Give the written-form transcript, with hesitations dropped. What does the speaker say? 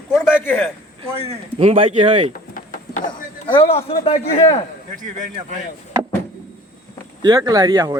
કોણ બાકી હે? હું બાકી હઈ. અરે ઓલો અસર બાકી હે. એકલા રહ્યા હોય.